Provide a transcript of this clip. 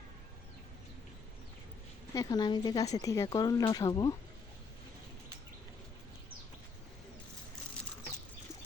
এখন আমি যে গাছে থেকে করলা উঠাবো।